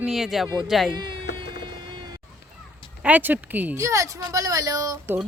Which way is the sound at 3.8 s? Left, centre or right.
Right.